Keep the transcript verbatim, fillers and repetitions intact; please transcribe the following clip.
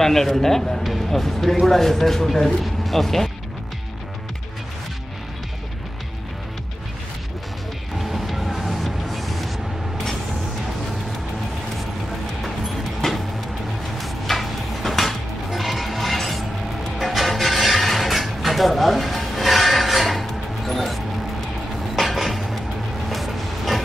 Branded ఉంటాయా? Okay. Spring కూడా SS ఉంటుంది. ఓకే.